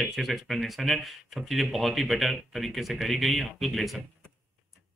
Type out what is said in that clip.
अच्छे से एक्सप्लेनेशन है, सब चीज़ें बहुत ही बेटर तरीके से करी गई हैं, आप लोग ले सकते हैं।